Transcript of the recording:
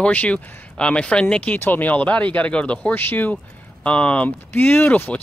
Horseshoe. My friend Nikki told me all about it. You got to go to the Horseshoe. Beautiful.